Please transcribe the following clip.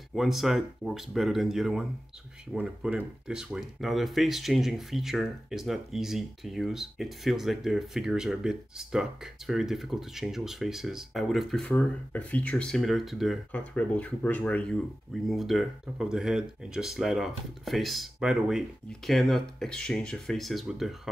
One side works better than the other one. So if you want to put them this way. Now the face changing feature is not easy to use. It feels like the figures are a bit stuck. It's very difficult to change those faces. I would have preferred a feature similar to the Hoth Rebel Troopers where you remove the top of the head and just slide off the face. By the way, you cannot exchange the faces with the